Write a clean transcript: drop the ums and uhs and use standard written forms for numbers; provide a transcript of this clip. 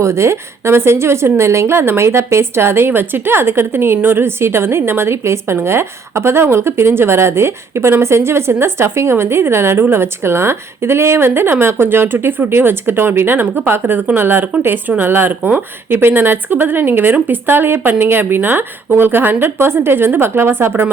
போது நம்ம செஞ்சு வச்சுருந்தோம் இல்லைங்களா அந்த மைதா பேஸ்ட், அதையும் வச்சுட்டு அதுக்கடுத்து நீங்கள் இன்னொரு ஷீட்டை வந்து இந்த மாதிரி ப்ளேஸ் பண்ணுங்கள். அப்போ தான் உங்களுக்கு பிரிஞ்சு வராது. இப்போ நம்ம செஞ்சு வச்சுருந்தா ஸ்டஃபிங்கை வந்து இதில் நடுவில் வச்சுக்கலாம். இதுலேயே வந்து நம்ம கொஞ்சம் டுட்டி ஃப்ரூட்டியும் வச்சுக்கிட்டோம் அப்படின்னா நமக்கு பார்க்குறதுக்கும் நல்லாயிருக்கும், டேஸ்ட்டும் நல்லாயிருக்கும். இப்போ இந்த நட்ஸ்க்கு பதிலாக நீங்கள் வெறும் பிஸ்தாலேயே பண்ணீங்க அப்படின்னா உங்களுக்கு 100% வந்து பக்லாவா சாப்பிட்ற.